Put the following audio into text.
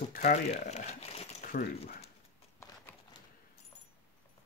Carrier crew.